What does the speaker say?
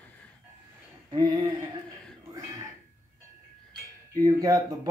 And you've got the